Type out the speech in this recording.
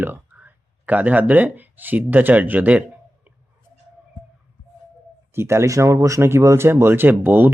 কাদের হাত ধরে? সিদ্ধাচার্যদের। 43 নম্বর প্রশ্ন কি বলছে? বলছে বৌদ্ধ